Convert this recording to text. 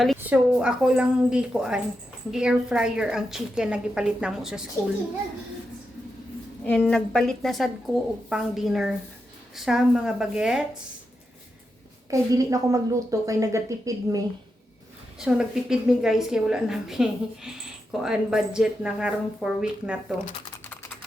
So ako lang gi kuan, gi air fryer ang chicken na gipalit namo sa school. And nagpalit na sad ko og pang dinner sa mga bagets. Kay dili na ko magluto kay nagatipid mi. So nagtipid mi, guys, kay wala na mi kuan budget na karon for week na to.